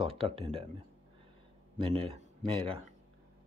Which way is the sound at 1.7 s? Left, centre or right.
Centre.